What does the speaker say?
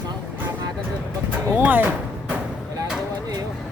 Angatan sa bagyo. Oo nga eh. Wala daw ano eh. Oh.